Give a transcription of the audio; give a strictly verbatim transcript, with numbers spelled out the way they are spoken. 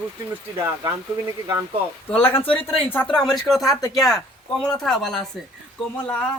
মিষ্টি মিষ্টিটা গান কবি নাকি গান ক। তোর লাগান চরিত্রহীন ছাত্র আমার স্কুলে থাকতে ক্যা কমলা থা ভালো আছে কমলা।